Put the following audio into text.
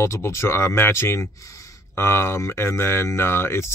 Multiple matching, and then it's